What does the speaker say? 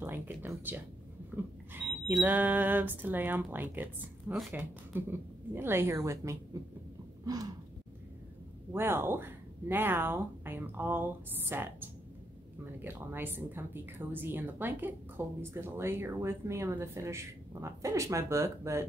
Blanket, don't you? He loves to lay on blankets. Okay, you lay here with me. Well, now I am all set. I'm gonna get all nice and comfy, cozy in the blanket. Colby's gonna lay here with me. I'm gonna finish, well, not finish my book, but